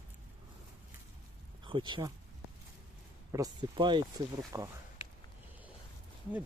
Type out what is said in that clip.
Хоча розсипається в руках. Не.